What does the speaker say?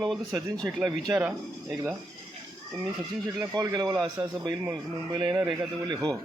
बोलतो सचिन शेटला विचारा एकदा. तर मी सचिन शेटला कॉल केला, बोला असं असं बैल मुंबईला येणार आहे का? तर बोलले हो.